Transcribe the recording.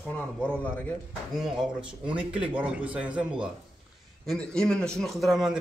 Xonani baronlariga umuman og'riq 12lik baron qo'ysangiz ham bo'ladi. Endi именно shuni qildiraman deb.